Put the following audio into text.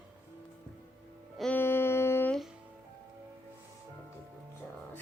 어디 보자.